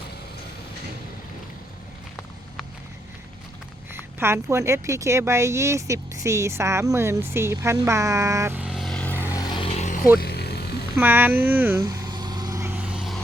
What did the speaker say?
ผ่านพวน SPK ใบ24 34,000 บาท ขุด มัน